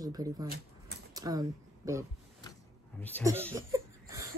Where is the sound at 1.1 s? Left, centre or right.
Centre.